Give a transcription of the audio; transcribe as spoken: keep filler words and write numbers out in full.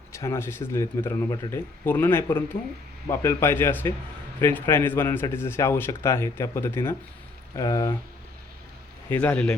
छान असे शिजलेले आहेत मित्रांनो बटाटे. पूर्ण नाही, परंतु आपल्याला पाहिजे असे फ्रेंच फ्रायनेज बनवण्यासाठी जशी आवश्यकता आहे त्या पद्धतीनं हे झालेलं आहे.